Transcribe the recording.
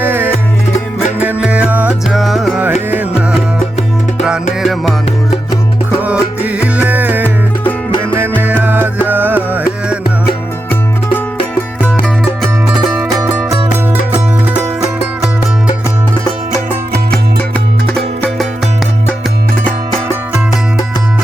মেনে নেওয়া যায় না। প্রাণের মানুষ দুঃখ দিলে মেনে নেওয়া যায় না।